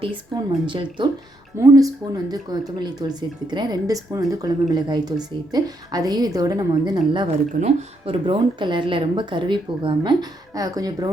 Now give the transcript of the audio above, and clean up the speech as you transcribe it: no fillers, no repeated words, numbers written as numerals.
Teaspoon மஞ்சள் தூள், 3 spoon வந்து கொத்தமல்லி தூள் சேர்த்துக்கிறேன். 2 ஸ்பூன் வந்து குழம்பு மிளகாய் தூள் சேர்த்து அதையும் இதோடு நம்ம வந்து நல்லா வறுக்கணும். ஒரு ப்ரௌன் கலரில், ரொம்ப கருவி போகாமல் கொஞ்சம் ப்ரௌன்.